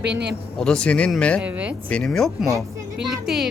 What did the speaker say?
Benim. O da senin mi? Evet. Benim yok mu? Birlikte.